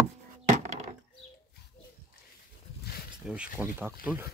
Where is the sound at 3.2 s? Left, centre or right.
Centre.